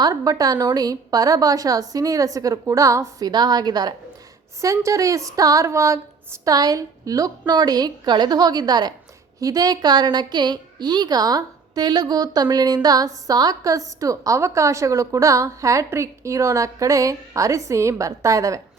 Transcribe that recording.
ಆರ್ಭಟ ನೋಡಿ ಪರಭಾಷಾ ಸಿನಿ ರಸಿಕರು ಕೂಡ ಫಿದಾ ಆಗಿದ್ದಾರೆ. Century star walk, style, look ನೋಡಿ ಕಳೆದು ಹೋಗಿದ್ದಾರೆ. ಇದೇ ಕಾರಣಕ್ಕೆ ಈಗ ತೆಲುಗು, ತಮಿಳಿನಿಂದ ಸಾಕಷ್ಟು ಅವಕಾಶಗಳು ಕೂಡ ಹ್ಯಾಟ್ರಿಕ್ ಹೀರೋನ ಕಡೆ ಹರಿಸಿ ಬರ್ತಾ ಇದ್ದಾವೆ.